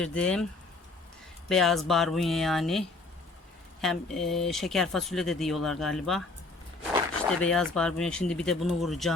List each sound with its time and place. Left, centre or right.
0.0 s speech: centre
1.5 s speech: centre
7.4 s speech: centre